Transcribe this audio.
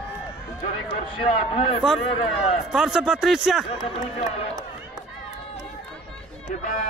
Forza Patrizia! Che va.